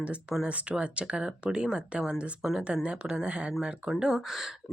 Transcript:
1 ಸ್ಪೂನಷ್ಟು ಅಚ್ಚ ಖಾರದ ಪುಡಿ ಮತ್ತು 1 ಸ್ಪೂನು ಧನಿಯಾ ಪುಡಿನ ಆ್ಯಡ್ ಮಾಡಿಕೊಂಡು.